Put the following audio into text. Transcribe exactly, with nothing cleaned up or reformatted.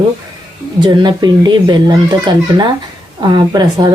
జొన్న పిండి బెల్లంతో కలిపిన ప్రసాదం.